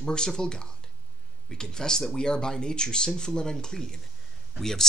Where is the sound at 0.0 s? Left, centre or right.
Centre.